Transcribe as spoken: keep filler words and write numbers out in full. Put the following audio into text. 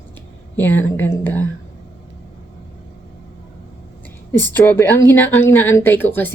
Yan, ang ganda. Strawberry. Ang, hina, ang inaantay ko kasi.